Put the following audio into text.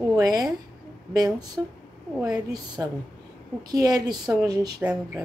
Ou é bênção ou é lição. O que é lição a gente leva para